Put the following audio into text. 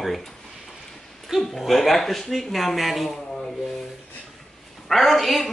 Good boy. Go back to sleep now, Maddie. Oh my god. I don't eat.